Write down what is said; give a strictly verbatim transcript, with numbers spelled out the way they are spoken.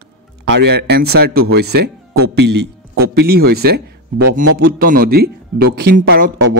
আৰু ইয়াৰ এনচাৰটো হৈছে কপিলী। কপিলী হৈছে ব্ৰহ্মপুত্ৰ নদীৰ দক্ষিণ পাৰত।